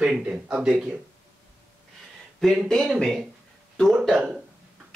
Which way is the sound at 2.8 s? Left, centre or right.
Centre.